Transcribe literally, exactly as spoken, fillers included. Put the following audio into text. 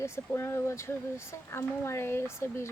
গেছে পনেরো বছর হয়েছে, আম্মু মারা গেছে বিশ।